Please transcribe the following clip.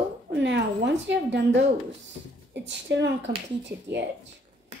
Now, once you have done those, it's still not completed yet.